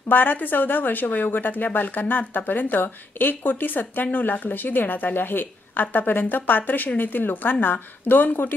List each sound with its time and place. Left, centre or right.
0.1 s a woman's voice: left